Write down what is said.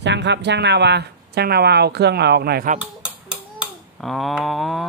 ช่างครับช่างนาวาช่างนาวาเอาเครื่องออกหน่อยครับ อ๋อ